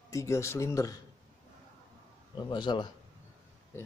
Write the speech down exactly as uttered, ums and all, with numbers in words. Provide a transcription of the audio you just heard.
tiga silinder kalau nggak salah ya.